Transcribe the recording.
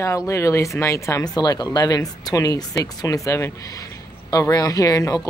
Y'all, literally, it's nighttime. It's like 11:26, 27 around here in Oklahoma.